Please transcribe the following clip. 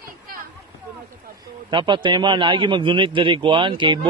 Dapat tema na mag-donate diri kuan kay.